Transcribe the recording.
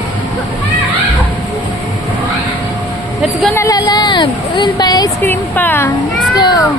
Let's go na, Lalab. We'll buy ice cream pa. Let's go.